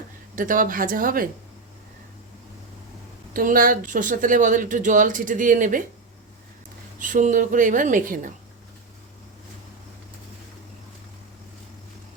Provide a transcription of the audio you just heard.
এটা তো আবার ভাজা হবে। তোমরা সর্ষের তেলের বদলে একটু জল ছিটে দিয়ে নেবে। সুন্দর করে এবার মেখে নাও।